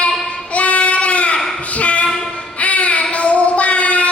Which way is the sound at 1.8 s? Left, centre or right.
Left.